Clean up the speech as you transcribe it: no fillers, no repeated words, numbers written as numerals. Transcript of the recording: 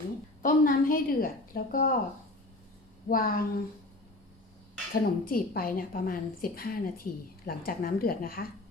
ต้มน้ำให้เดือดแล้วก็ วาง ขนมจีบไปเนี่ยประมาณ 15 นาที หลังจากน้ำเดือดนะคะ